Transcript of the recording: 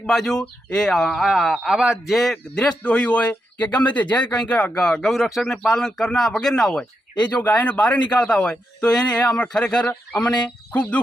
બાજુ એ આવા જે દેશદ્રોહી હોય કે ગમે તે જે કંઈક ગૌરક્ષકને પાલન કરનાર વગરના હોય, એ જો ગાયને બહાર નીકાળતા હોય તો એને એ અમે ખરેખર અમને ખૂબ દુઃખ.